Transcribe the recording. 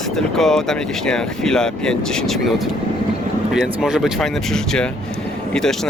Tylko tam jakieś, nie wiem, chwilę, 5-10 minut. Więc może być fajne przeżycie. I to jeszcze.